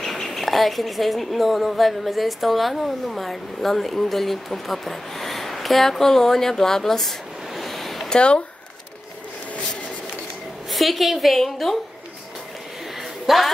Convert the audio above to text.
É que vocês não vai ver, mas eles estão lá no mar, lá indo ali pra praia. Que é a colônia Blablas. Então, fiquem vendo.